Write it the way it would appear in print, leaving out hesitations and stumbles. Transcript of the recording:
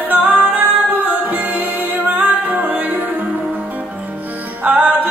Thought I would be right for you. I